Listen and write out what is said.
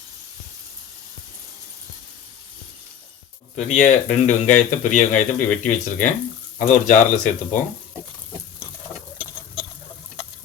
பெரிய 2 வெங்காயத்தை பெரிய வெங்காயத்தை இப்படி வெட்டி வச்சுருக்கேன். அதை ஒரு ஜாரில் சேர்த்துப்போம்.